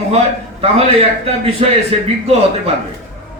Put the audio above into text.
হয়, তাহলে একটা বিষয়ে সে বিজ্ঞ হতে পারবে।